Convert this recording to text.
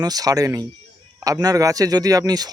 সারে নেই। আপনার গাছে যদি আপনি।